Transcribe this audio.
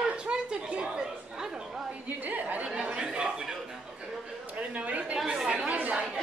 We're trying to keep it, I don't know. You did. I didn't know anything. We do it now. I didn't know anything.